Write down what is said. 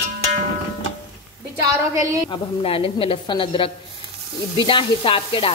बेचारों के लिए। अब हम डालें इसमें लहसुन अदरक बिना हिसाब के डाल।